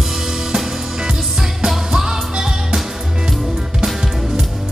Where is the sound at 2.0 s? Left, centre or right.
Centre.